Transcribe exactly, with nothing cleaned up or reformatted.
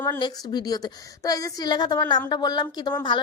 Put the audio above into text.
তোমার নেক্সট ভিডিওতে। তো এই যে শ্রীলেখা, তোমার নামটা বললাম, কি তোমার ভালো?